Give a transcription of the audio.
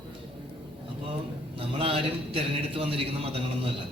അപ്പോൾ നമ്മളാരും തിരഞ്ഞെടുത്ത് വന്നിരിക്കുന്ന മതങ്ങളൊന്നുമല്ല.